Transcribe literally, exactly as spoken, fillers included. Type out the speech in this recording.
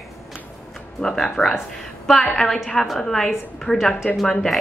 Love that for us. But I like to have a nice productive Monday.